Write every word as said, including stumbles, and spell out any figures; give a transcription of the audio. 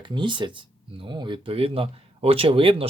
Місяць, ну, відповідно, очевидно,